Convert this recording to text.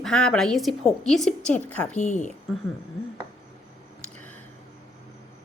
25ไปแล้ว26 27ค่ะพี่